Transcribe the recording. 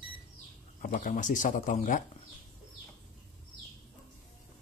Apakah masih short atau enggak?